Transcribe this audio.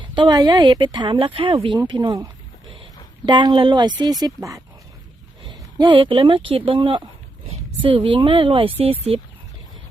แต่ว่ายายเอไปถามราคาวิงพี่น้อง ด่างละ140 บาท ยายเอก็เลยมาคิดเบิ่งเนาะ ซื้อวิงมา140